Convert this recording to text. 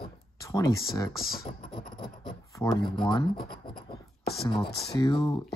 26, 41, single 2.